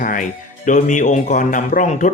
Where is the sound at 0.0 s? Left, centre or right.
Left.